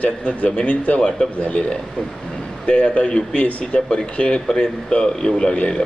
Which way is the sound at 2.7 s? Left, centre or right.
Left.